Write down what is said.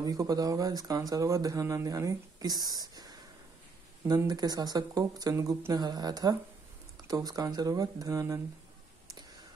सभी को पता होगा, इसका आंसर होगा धनानंद। यानी किस नंद के शासक को चंद्रगुप्त ने हराया था, तो उसका आंसर होगा धनानंद।